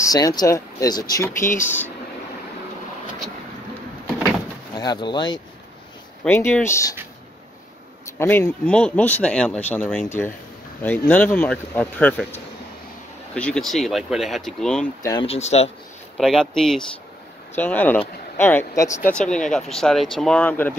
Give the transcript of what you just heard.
Santa is a two-piece. I have the light. Reindeers, I mean, most of the antlers on the reindeer, right? None of them are perfect. Because you can see, like, where they had to glue them, damage and stuff. But I got these. So, I don't know. All right, that's everything I got for Saturday. Tomorrow I'm going to be